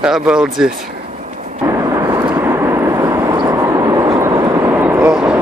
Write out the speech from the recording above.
Обалдеть.